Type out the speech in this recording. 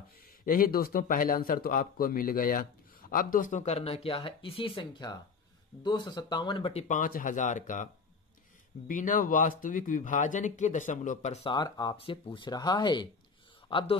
यही दोस्तों पहला आंसर तो आपको मिल गया। अब दोस्तों करना क्या है, इसी संख्या 257/5000 का बिना वास्तविक विभाजन के दशमलव प्रसार आपसे पूछ रहा है। अब।